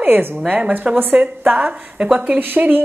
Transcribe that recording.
Mesmo, né? Mas para você tá com aquele cheirinho.